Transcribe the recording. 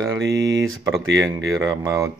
Kali seperti yang diramalkan.